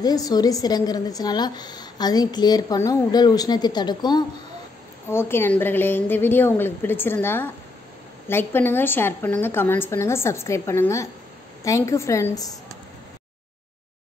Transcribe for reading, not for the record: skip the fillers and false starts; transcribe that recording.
சொறி சிரங்கு இருந்துச்சுனாலும் அதையும் கிளியர் பண்ணும். உடல் உஷ்ணத்தை தடுக்கும். ஓகே நண்பர்களே, இந்த வீடியோ உங்களுக்கு பிடிச்சிருந்தா லைக் பண்ணுங்கள், ஷேர் பண்ணுங்கள், கமெண்ட்ஸ் பண்ணுங்கள், சப்ஸ்கிரைப் பண்ணுங்கள். Thank you friends.